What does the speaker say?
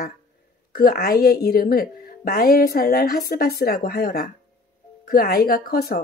그 아이의 이름을 마헬살랄 하스바스라고 하여라. 그 아이가 커서